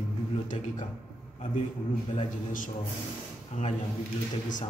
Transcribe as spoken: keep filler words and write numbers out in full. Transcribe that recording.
Bibliothèque kan. A bɛ olu bɛɛ lajɛlen sɔrɔ an ka yan bibliothèque sanfɛ.